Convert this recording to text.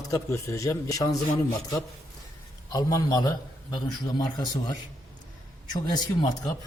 Matkap göstereceğim. Şanzımanlı matkap. Alman malı. Bakın şurada markası var. Çok eski bir matkap.